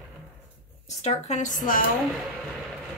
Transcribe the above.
Start kind of slow.